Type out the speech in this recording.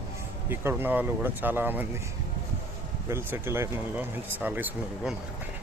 ఇక్కడ ఉన్న వాళ్ళు కూడా చాలామంది వెల్ సెటిల్ అయిన వాళ్ళు, మంచి సాలరీస్ ఉన్న వాళ్ళు కూడా ఉన్నారు.